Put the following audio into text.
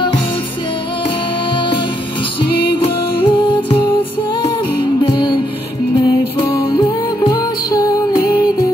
天，习惯了头天边，被风掠过想你的。